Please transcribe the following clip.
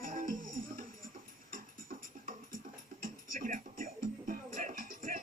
Check it out. Yo.